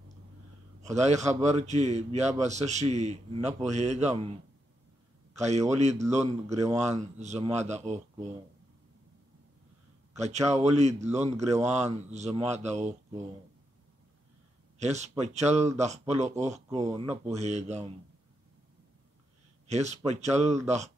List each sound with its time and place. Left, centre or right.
0.8 s speech: right
5.3 s speech: right
10.1 s speech: right
14.8 s speech: right
19.7 s speech: right